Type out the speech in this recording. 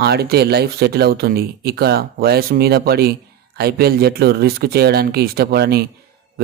ఆడితే life settle అవుతుంది. ఇక వయసు మీద పడి ఐపీఎల్ జట్లు రిస్క్ చేయడానికి ఇష్టపడని.